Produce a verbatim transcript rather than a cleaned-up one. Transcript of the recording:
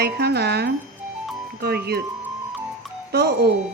ข้างหลัง ก็หยุด โต๊ะโอ